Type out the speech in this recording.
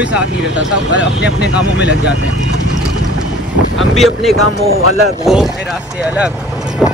साथ नहीं रहता, सब अपने अपने कामों में लग जाते हैं। हम भी अपने कामों अलग, वो अपने रास्ते अलग।